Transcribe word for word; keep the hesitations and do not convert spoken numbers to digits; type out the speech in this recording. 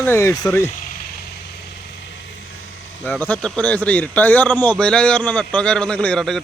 Nursery വേറെ setup nursery. ഇരുട്ടായത് കാരണം, മൊബൈലായത് കാരണം വെട്ടോ കാര്യങ്ങളൊന്നും ക്ലിയർ ആയിട്ട്.